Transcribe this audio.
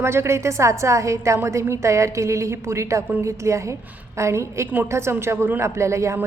माझ्याकडे इथे साचा आहे, त्यामध्ये मी तयार केलेली ही पुरी टाकून घेतली आहे आणि एक मोठा चमचा भरून आपल्याला यामध्ये.